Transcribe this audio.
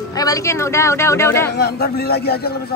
Ayo balikin, udah. Nggak, ntar beli lagi aja kalau.